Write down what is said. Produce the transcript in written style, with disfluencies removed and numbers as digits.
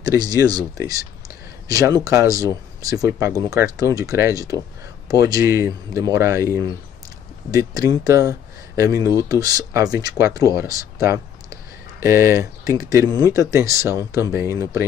3 dias úteis. Já no caso, se foi pago no cartão de crédito, pode demorar aí de 30 minutos a 24 horas, tá? Tem que ter muita atenção também no